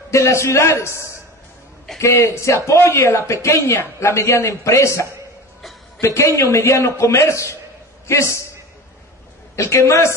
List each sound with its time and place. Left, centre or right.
0.1 s a man's voice: left
9.6 s a man's voice: left